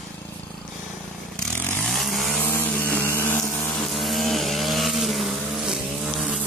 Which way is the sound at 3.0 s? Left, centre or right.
Left.